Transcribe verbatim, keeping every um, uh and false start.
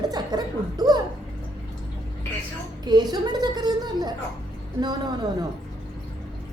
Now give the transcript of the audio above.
ചക്കര കുട്ടുവാ. കേശുമ്മയുടെ ചക്കരയൊന്നും അല്ല. No no no no.